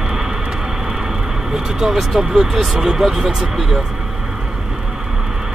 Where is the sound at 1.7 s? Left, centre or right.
Centre.